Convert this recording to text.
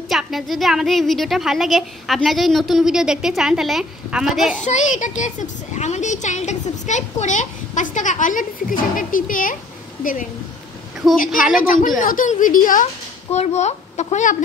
আপনার যদি আমাদের এই ভিডিওটা ভালো লাগে, আপনারা যদি নতুন ভিডিও দেখতে চান তাহলে আমাদের অবশ্যই এটাকে আমাদের এই চ্যানেলটাকে সাবস্ক্রাইব করে পাশে থাকা অল নোটিফিকেশনটা টিপে দেবেন। খুব ভালো বন্ধুরা, নতুন ভিডিও করব তখনই।